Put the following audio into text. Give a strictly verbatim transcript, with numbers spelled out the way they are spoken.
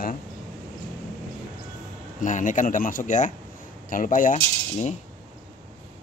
Nah, ini kan udah masuk ya. Jangan lupa ya, ini.